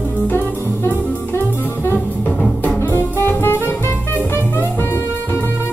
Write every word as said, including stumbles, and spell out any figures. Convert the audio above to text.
(no speech)